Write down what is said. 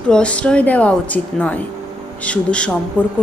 প্রশ্রয় দেওয়া উচিত নয়, শুধু সম্পর্ক।